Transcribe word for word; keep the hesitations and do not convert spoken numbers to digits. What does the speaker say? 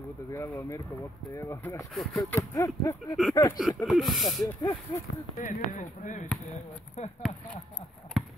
Bude zgrabao Mirko, bog te jebao, znaš koliko je to. Pet je već previše, evo.